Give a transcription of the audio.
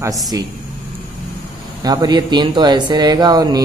80। यहाँ पर ये 3 तो ऐसे रहेगा और